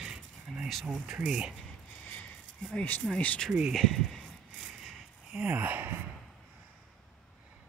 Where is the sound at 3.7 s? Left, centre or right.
Centre.